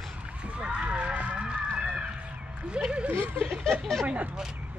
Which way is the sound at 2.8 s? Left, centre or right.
Right.